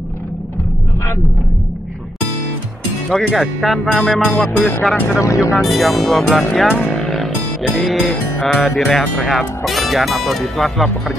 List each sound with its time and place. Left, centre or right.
3.1 s speech: centre
5.2 s speech: left
5.6 s speech: centre